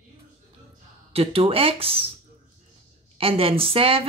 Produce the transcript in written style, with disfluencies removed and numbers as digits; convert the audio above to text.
to 2x, and then 7.